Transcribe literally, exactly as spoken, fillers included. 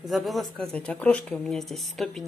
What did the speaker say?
Забыла сказать, окрошки у меня здесь сто пятьдесят.